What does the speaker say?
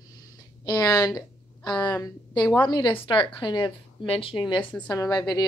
And they want me to start kind of mentioning this in some of my videos.